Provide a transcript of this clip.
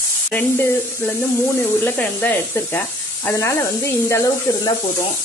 2லேருந்து 3 உருளைக்கிழங்கு தான் எடுத்திருக்கேன். அதனால் வந்து இந்த அளவுக்கு இருந்தால் போதும்.